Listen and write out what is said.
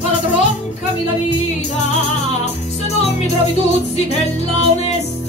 Troncami la vita, se non mi trovi tu, zitella onesta.